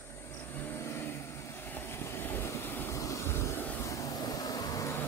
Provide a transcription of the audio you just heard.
(no speech)